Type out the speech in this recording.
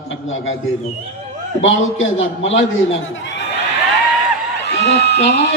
8 जागा दिलो. बाळू केदार मला द्यायला लागला. काय?